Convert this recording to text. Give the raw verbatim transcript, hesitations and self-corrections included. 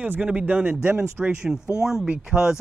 Is gonna be done in demonstration form because